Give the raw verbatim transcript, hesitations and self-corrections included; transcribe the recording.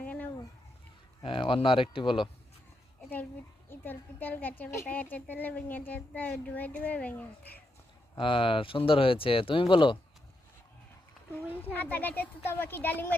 নেবো। হ্যাঁ, অন্য আরেকটি বলো। ইতল ইতল পিতল গাছে পাতা গাছে তলে ভেঙে যেতে ডুবে ডুবে ভেঙে। হ্যাঁ, সুন্দর হয়েছে। তুমি বলো। আতা গাছে তুতা পাখি ডালিম।